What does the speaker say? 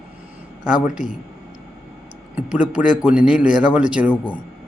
కాబట్టి ఇప్పుడిప్పుడే కొన్ని నీళ్లు ఎర్రవల్లి చెరువుకు.